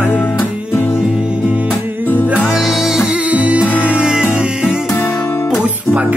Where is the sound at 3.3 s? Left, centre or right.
Right.